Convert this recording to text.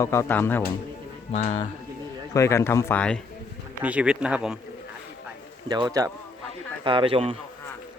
ก้าวตามนะครับผม มา ช่วยกันทำฝาย มีชีวิตนะครับผม เดี๋ยวจะ พาไปชม